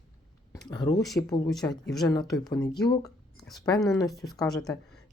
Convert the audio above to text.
Гроші получать, і вже на той понеділок з впевненістю скажете.